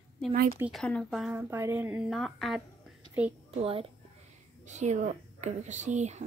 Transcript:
They might be kind of violent, but I did not add fake blood. See, look, you can see.